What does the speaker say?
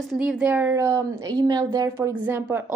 Leave their email there, for example.